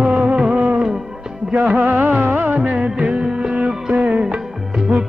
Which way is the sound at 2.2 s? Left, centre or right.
Right.